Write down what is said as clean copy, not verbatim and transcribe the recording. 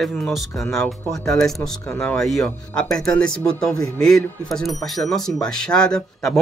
No nosso canal, fortalece nosso canal aí, ó, apertando esse botão vermelho e fazendo parte da nossa embaixada, tá bom?